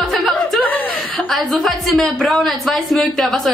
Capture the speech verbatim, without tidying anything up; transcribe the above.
Temperatur. Also falls ihr mehr braun als weiß mögt, da was